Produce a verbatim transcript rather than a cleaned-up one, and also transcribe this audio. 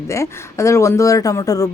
ಅದರಲ್ಲಿ ಒಂದೂವರೆ ಟೊಮೊಟೊ ರುಬ್ಬಿ.